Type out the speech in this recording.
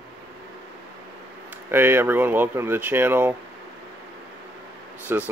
Hey everyone, welcome to the channel. This is